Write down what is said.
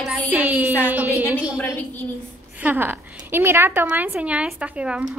Sí. Vengan a comprar bikinis. Y mira, toma, enseña estas que vamos.